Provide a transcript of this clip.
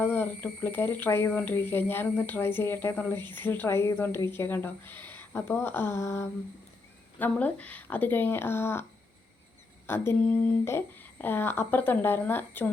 പറഞ്ഞിട്ട് പുള്ളിക്കാരി ട്രൈ ചെയ്തുകൊണ്ടിരിക്കുക. ഞാനൊന്ന് ട്രൈ ചെയ്യട്ടെ എന്നുള്ള രീതിയിൽ ട്രൈ ചെയ്തുകൊണ്ടിരിക്കുക കണ്ടോ. അപ്പോൾ നമ്മൾ അത് കഴിഞ്ഞ് അതിന്റെ അപ്പുറത്തുണ്ടായിരുന്ന.